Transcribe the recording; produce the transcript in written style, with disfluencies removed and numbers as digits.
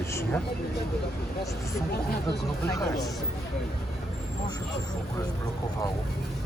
Nie? Że to są kurde gruby hajs. Może coś w ogóle zblokowało.